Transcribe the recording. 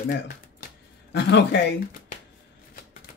know. Okay.